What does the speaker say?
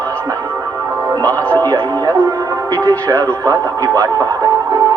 नाही. महासती अहिल्या इथे शिळा रूपात आपली वाट पाहत आहे.